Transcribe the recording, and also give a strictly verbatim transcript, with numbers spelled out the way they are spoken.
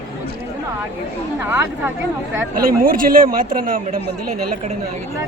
ಜಿಲ್ಲೆಯಿಂದನೂ ಆಗಿದೆ. ಇನ್ನು ಆಗದ ಹಾಗೆ ನಾವು ಪ್ರಯತ್ನ. ಅಲ್ಲ, ಈ ಮೂರು ಜಿಲ್ಲೆ ಮಾತ್ರನಾ ಮೇಡಮ್ ಬಂದಿಲ್ಲ? ಇನ್ನೆಲ್ಲ ಕಡೆನೂ ಆಗಿದೆ? ಎಲ್ಲ.